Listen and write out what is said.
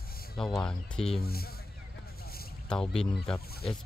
ระหว่างทีม เต่าบินกับ